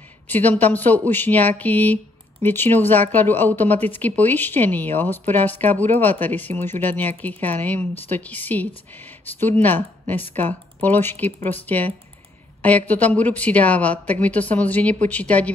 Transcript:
Přitom tam jsou už nějaký většinou v základu automaticky pojištěný, jo? Hospodářská budova, tady si můžu dát nějakých, já nevím, 100 000, studna dneska, položky prostě. A jak to tam budu přidávat, tak mi to samozřejmě počítá.